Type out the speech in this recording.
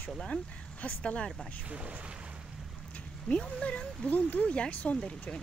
Olan hastalar başvurur. Miyomların bulunduğu yer son derece önemli.